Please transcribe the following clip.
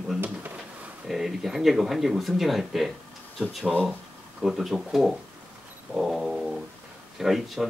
이렇게 한 계급 한 계급 승진할 때 좋죠. 그것도 좋고, 제가